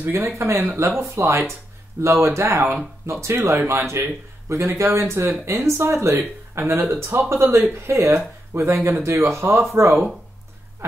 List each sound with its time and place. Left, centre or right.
0.0 s speech: right
3.3 s speech: right
8.7 s speech: right
9.0 s speech: right